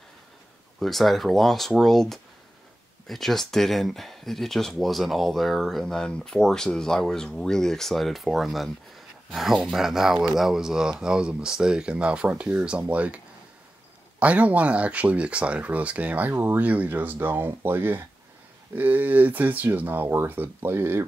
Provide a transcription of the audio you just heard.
Was excited for Lost World. It just didn't, it just wasn't all there. And then Forces, I was really excited for, and then, oh man, that was a mistake. And now Frontiers, I'm like, I don't want to actually be excited for this game. I really just don't. Like, it's just not worth it. Like, it